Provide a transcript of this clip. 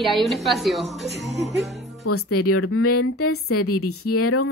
Mira, hay un espacio. Posteriormente se dirigieron